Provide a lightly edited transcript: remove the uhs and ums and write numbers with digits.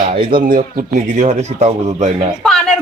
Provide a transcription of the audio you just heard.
এই জন্য কুটনিগিরি হরে সেটাও বোঝা যায় না। পানের।